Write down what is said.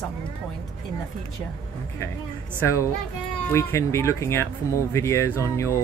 Some point in the future. Okay, so we can be looking out for more videos on your